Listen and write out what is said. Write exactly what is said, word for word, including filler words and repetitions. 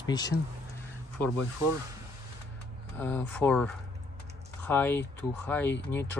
Transmission four by four, uh, four high, two high, neutral.